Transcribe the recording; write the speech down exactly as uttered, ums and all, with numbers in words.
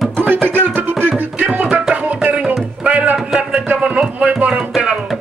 Ku muy digal te du dégg, kenn mënta tax mu jëriñu. Bàyyi laat laat na jamono mooy borom belal.